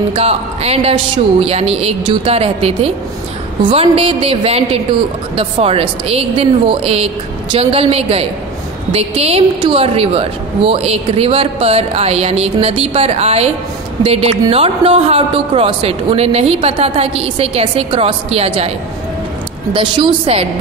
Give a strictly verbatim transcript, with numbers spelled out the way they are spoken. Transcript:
इनका and a shoe यानी एक जूता रहते थे। One day they went into the forest. एक दिन वो एक जंगल में गए। They came to a river. वो एक रिवर पर आए यानी एक नदी पर आए। They did not know how to cross it. उन्हें नहीं पता था कि इसे कैसे क्रॉस किया जाए। The shoe said.